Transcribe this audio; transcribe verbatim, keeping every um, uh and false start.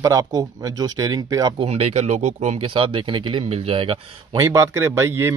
पर आपको जो स्टीयरिंग पे आपको हुंडई का लोगो क्रोम के साथ देखने के लिए मिल जाएगा। वहीं बात करें भाई ये।